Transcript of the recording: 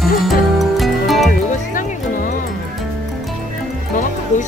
아, 여기가 시장이구나. 난 아까 거기.